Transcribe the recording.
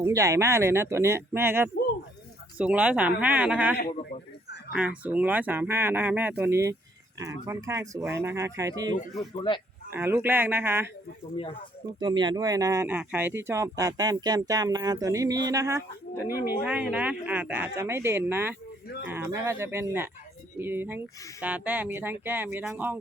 งใหญ่มากเลยนะตัวนี้แม่ก็ สูง135นะคะ สูง135นะคะ แม่ตัวนี้ ค่อนข้างสวยนะคะ ใครที่ ลูกตัวแรก ลูกแรกนะคะ ลูกตัวเมีย ลูกตัวเมียด้วยนะใครที่ชอบตาแต้มแก้มจ้ำนะคะ ตัวนี้มีนะคะ ตัวนี้มีให้นะแต่อาจจะไม่เด่นนะ ไม่ว่าจะเป็นเนี่ยมีทั้งตาแต้มมีทั้งแก้มมีทั้งอ่อง